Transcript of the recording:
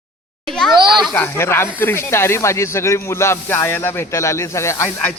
ऐका, हे रामकृष्ण हरी. माझी सगळी मुलं आमच्या आयाला भेटायला आली सगळ्या.